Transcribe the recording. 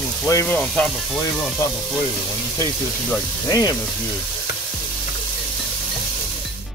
Flavor on top of flavor on top of flavor. When you taste this, you'll be like, damn, it's good.